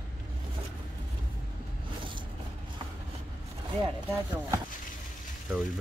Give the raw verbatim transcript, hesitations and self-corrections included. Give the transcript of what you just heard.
Det er det. Det er.